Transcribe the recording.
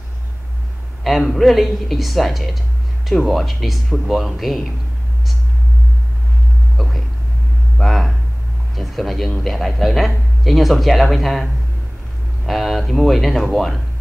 I'm really excited to watch this football game. Okay បាទចឹងសង្ឃឹមថាយើងទះដៃត្រូវណាចឹងខ្ញុំសូមបញ្ជាក់ឡើងវិញថាអឺទី1ណា number 1។